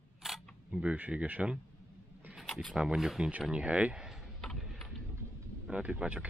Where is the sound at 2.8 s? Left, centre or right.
Centre.